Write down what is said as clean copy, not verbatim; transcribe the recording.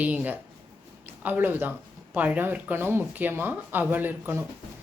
செய்யுங்க. அவ்வளவுதான். பழம் இருக்கணும், முக்கியமாக அவல் இருக்கணும்.